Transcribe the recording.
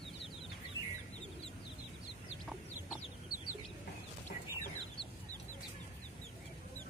(no speech)